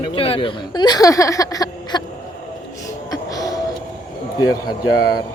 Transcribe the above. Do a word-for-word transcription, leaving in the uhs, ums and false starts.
নেবো নাকি আমি? দেড় হাজার।